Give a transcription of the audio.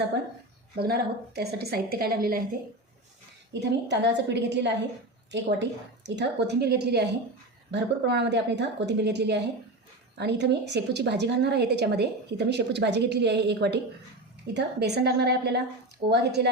आपण बघणार आहोत. त्यासाठी साहित्य काय लागलेलं आहे ते. इथं मी तांदळाचं पीठ घेतलेलं आहे एक वाटी. इथं कोथिंबीर घेतलेली आहे, भरपूर प्रमाणामध्ये आपण इथं कोथिंबीर घेतलेली आहे. आणि इथं मी शेपूची भाजी घालणार आहे त्याच्यामध्ये. इथं मी शेपूची भाजी घेतलेली आहे एक वाटी. इथं बेसन लागणार आहे आपल्याला, ओवा घेतलेला.